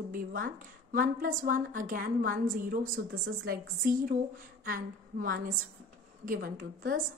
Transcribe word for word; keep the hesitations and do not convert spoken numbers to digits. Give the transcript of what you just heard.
Would be one. one plus one again one, zero. So this is like zero and one is given to this.